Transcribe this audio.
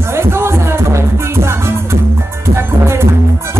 A ver cómo se da la vueltita. La cuerda.